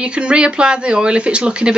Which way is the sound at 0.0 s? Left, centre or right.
Right.